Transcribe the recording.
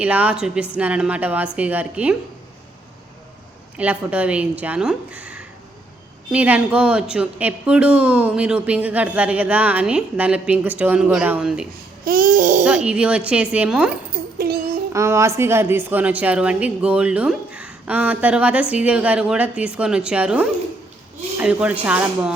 ఇలా చూపిస్తున్నాను అనమాట వాసుకి గారికి. ఇలా ఫోటో వేయించాను. మీరు అనుకోవచ్చు ఎప్పుడు మీరు పింక్ కడతారు కదా అని, దానిలో పింక్ స్టోన్ కూడా ఉంది. సో ఇది వచ్చేసేమో వాసుకి గారు తీసుకొని వచ్చారు అండి గోల్డ్. తర్వాత శ్రీదేవి గారు కూడా తీసుకొని వచ్చారు. అవి కూడా చాలా బాగుంది.